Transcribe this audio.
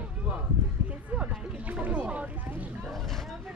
You can see all the.